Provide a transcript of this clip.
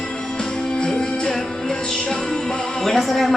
อุ้ยนักแสดง